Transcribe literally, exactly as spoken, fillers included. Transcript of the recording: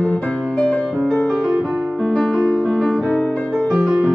(no speech)